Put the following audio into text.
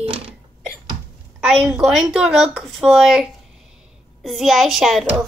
I am going to look for the eyeshadow.